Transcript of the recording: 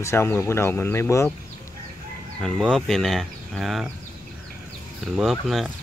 Xong rồi bắt đầu mình mới bóp, mình bóp vậy nè, đó. Mình bóp nó.